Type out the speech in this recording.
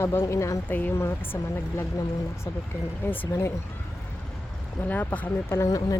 Habang inaantay yung mga kasama, nag-vlog na muna. Sabi ko na, ayun si Manay. Oh. Wala pa kami palang nauna.